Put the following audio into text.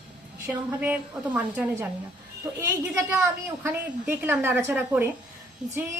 সেরকমভাবে অত মানে টানে জানি না। তো এই গির্জাটা আমি ওখানে দেখলাম নাড়াচাড়া করে যে।